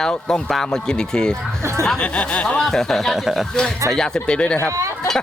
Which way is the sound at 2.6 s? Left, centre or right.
Centre.